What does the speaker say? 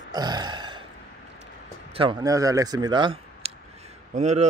참, 안녕하세요, 알렉스입니다. 오늘은